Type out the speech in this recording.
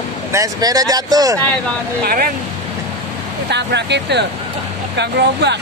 Naik sepeda jatuh. Kemarin tabrak itu, ke gerobak.